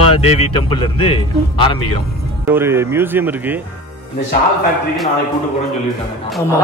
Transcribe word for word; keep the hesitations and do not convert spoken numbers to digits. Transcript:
தேவி டெம்பிள்ல இருந்து ஆரம்பிக்கிறோம். ஒரு மியூசியம் இருக்கு. இந்த ஷால் ஃபேக்டரிக்கு நாளைக்கு கூட்டு போறோம்னு சொல்லியிருக்காங்க.